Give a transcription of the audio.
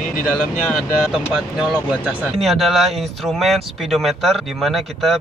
Di dalamnya ada tempat nyolok buat casan. Ini adalah instrumen speedometer di mana kita